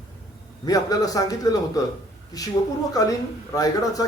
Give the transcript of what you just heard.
मी आपल्याला सांगितलेलं होतं की शिवपूर्वकालीन रायगडाचा.